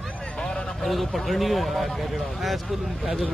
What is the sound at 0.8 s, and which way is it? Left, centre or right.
Speech, centre.